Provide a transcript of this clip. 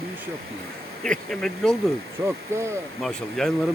Bir iş yapmıyor. Emekli oldun. Çok da Maşallah. Yayınlarım.